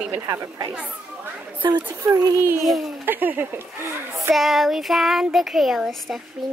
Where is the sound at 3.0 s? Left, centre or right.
Right.